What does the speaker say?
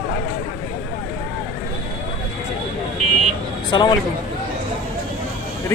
সালাম আলাইকুম। এটা।